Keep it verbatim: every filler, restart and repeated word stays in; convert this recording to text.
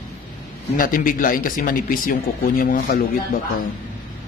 Hindi natin biglain kasi manipis yung kuko niya mga kalugit baka.